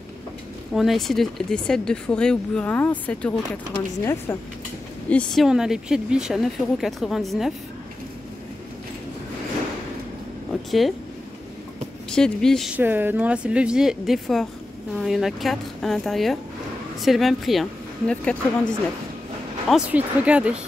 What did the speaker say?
On a ici des sets de forêt au burin, 7,99 €. Ici, on a les pieds de biche à 9,99 €. Ok. Pieds de biche, non là c'est levier d'effort. Il y en a 4 à l'intérieur. C'est le même prix, hein, 9,99 €. Ensuite, regardez.